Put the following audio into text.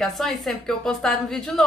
Sempre que eu postar um vídeo novo.